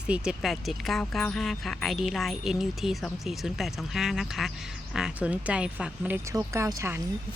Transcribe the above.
4787995 ค่ะ ID Line NUT 240825 นะคะ สนใจฝักเมล็ดโชค 9 ชั้น